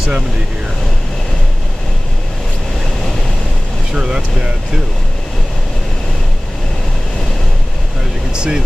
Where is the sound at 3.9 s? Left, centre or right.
Centre.